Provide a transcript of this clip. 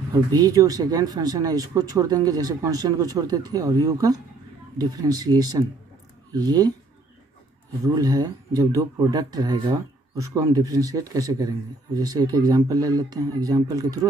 और v जो second function है इसको छोड़ देंगे जैसे कांस्टेंट को छोड़ते थे, और u का डिफ्रेंशिएशन। ये रूल है, जब दो प्रोडक्ट रहेगा उसको हम डिफ्रेंशिएट कैसे करेंगे। तो जैसे एक एग्जांपल ले लेते हैं, एग्जांपल के थ्रू।